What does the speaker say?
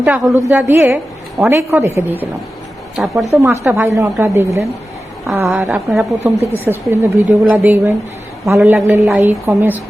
হলুদটা দিয়ে অনেকক্ষণ রেখে দিয়েছিলাম। তারপরে তো মাছটা ভাজলাম, আপনারা দেখলেন। আর আপনারা প্রথম থেকে শেষ পর্যন্ত ভিডিওগুলো দেখবেন, ভালো লাগলে লাইক কমেন্টস।